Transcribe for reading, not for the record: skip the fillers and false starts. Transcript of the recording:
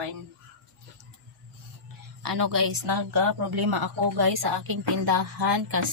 Ano guys, nagka-problema ako guys sa aking tindahan kasi.